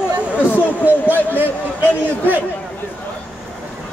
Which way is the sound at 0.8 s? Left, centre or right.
Left.